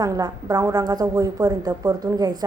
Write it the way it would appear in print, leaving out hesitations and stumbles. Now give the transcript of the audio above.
चांगला ब्राऊन रंगाचा होईपर्यंत परतून घ्यायचा.